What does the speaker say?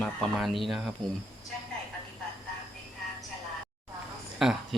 มาประมาณนี้นะครับผม อ่ะ